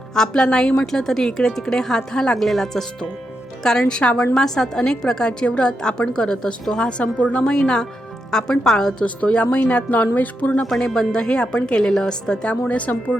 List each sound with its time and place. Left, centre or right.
0.1 s a woman's voice: centre
7.4 s a woman's voice: centre
9.0 s speech: left
10.6 s a woman's voice: centre; by 13.1 s left